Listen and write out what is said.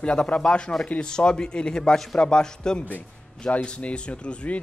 Pilhada para baixo, na hora que ele sobe, ele rebate para baixo também. Já ensinei isso em outros vídeos.